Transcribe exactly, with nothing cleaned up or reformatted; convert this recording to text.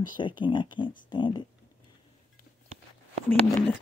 I'm shaking. I can't stand it. Being in this.